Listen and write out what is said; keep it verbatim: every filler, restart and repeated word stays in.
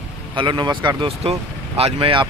Hello नमस्कार दोस्तों, आज मैं आप।